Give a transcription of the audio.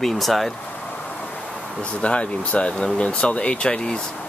Beam side. This is the high beam side, and I'm going to install the HIDs.